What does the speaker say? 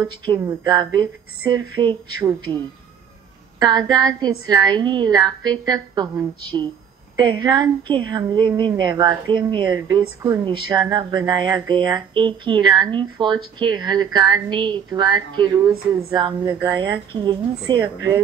के मुताबिक सिर्फ एक छोटी तादाद इसराइली इलाके तक पहुंची। तेहरान के हमले में नेवातिम एयरबेस को निशाना बनाया गया। एक ईरानी फौज के अहलकार ने इतवार के रोज़ इल्ज़ाम लगाया कि यहीं से अप्रैल।